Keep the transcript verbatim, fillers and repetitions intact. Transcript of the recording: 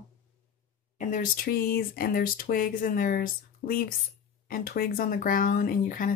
And there's trees and there's twigs and there's leaves and twigs on the ground, and you kind of